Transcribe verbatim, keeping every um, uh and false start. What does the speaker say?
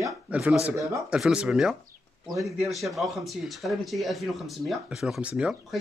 ألفين وسبعمية. ألفين وسبعمية. وهذيك دايرة شي أربعة وخمسين تقريبا، حتى هي ألفين وخمسمية. ألفين وخمسمية.